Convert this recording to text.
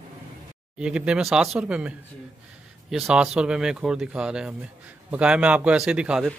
ये कितने में? 700 रुपये में। ये 700 रुपये में एक और दिखा रहे हैं हमें। बकाया मैं आपको ऐसे ही दिखा देता।